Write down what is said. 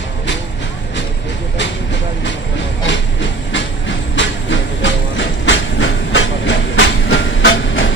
(no speech)